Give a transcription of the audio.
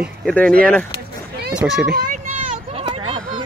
Get there, Indiana. Nice work, Skippy.